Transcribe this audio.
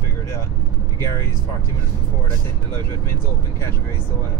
Figured, yeah. Gary's 40 minutes before that then the lightweight men's open category, so.